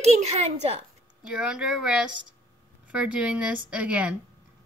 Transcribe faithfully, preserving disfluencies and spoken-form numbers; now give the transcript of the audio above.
Hands up. You're under arrest for doing this again.